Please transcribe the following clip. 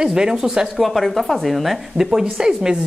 Vocês verem o sucesso que o aparelho está fazendo, né? Depois de 6 meses.